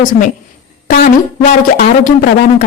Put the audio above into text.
కోసమే. కానీ వారికి ఆరోగ్యం ప్రధానం.